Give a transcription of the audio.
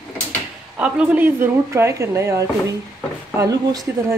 आप लोगों ने ये ज़रूर ट्राई करना है यार कभी, आलू गोश्त की तरह।